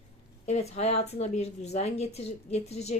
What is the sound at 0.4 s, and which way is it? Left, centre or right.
A woman's voice, left.